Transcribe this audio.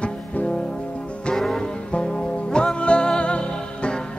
One love.